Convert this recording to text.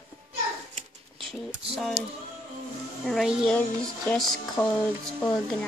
Sorry. And right here, these dress codes organized.